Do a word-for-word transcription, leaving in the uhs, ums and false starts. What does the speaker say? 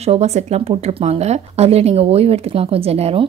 Sofa செட்லாம் போட்டிருப்பாங்க. அதில் நீங்கள் ஓய்வு எடுத்துக்கலாம் கொஞ்ச நேரம்.